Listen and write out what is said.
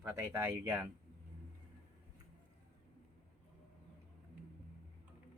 Patay tayo dyan.